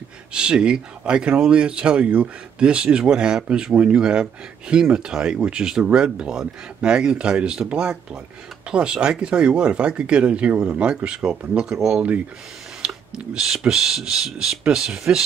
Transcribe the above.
see. I can only tell you this is what happens when you have hematite, which is the red blood. Magnetite is the black blood. Plus, I can tell you what, if I could get in here with a microscope and look at all the specificity.